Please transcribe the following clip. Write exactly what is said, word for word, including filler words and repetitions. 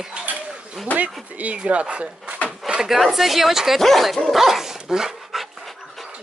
Блэк и Грация. Это Грация девочка, это Блэк.